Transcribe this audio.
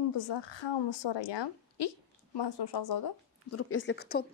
Biza hamma so'ragan. И man ismim Shahzoda. Вдруг, если кто.